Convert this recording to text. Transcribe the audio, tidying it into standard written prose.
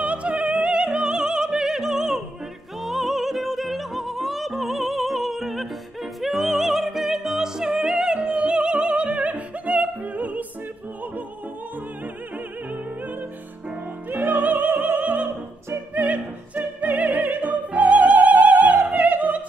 Rapido il gaudio dell'amore, il fior che nasce e muore, né più si può goder. Godiamo, ci invita, fervido.